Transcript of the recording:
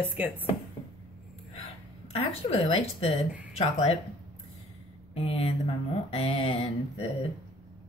Biscuits. I actually really liked the chocolate and the marmal and the